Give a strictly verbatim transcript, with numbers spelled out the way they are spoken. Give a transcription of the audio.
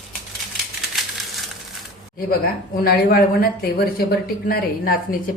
हे बघा, उन्हाळी वाळवणातले वर्षभर टिकणारे नाचणीचे.